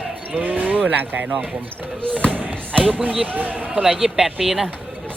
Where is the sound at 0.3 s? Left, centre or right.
Right.